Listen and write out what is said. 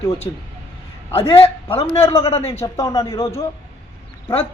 వచ్చింది. అదే పలమనేరులో కూడా నేను చెప్తా ఉన్నాను, ఈరోజు ప్రతి